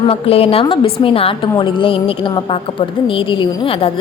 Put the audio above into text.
மக்களே, நம்ம பிஸ்மி நாட்டு மூலிகையில் இன்றைக்கி நம்ம பார்க்க போகிறது நீரிழிவு நோய், அதாவது